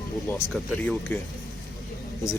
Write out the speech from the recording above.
Будь ласка, тарілки з